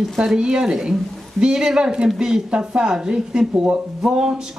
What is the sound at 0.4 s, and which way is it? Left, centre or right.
Speech, centre.